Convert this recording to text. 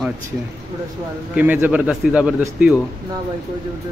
अच्छा। थोड़ा सवाल। कि मैं जबरदस्ती जबरदस्ती हो? ना भाई, कोई जबरदस्ती।